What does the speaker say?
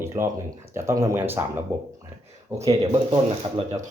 อีกรอบหนึ่งจะต้องทำงาน 3 ระบบนะโอเค เดี๋ยวเบื้องต้นนะครับ เราจะ